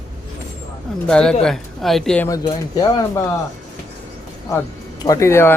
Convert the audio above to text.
Direct આઈટીઆઈમાં join થયા હોય ને, આ ચોટી દેવા.